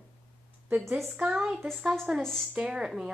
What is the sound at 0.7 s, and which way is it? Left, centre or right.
Speech, right.